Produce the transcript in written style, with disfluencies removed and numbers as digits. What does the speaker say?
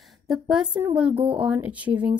The person will go on achieving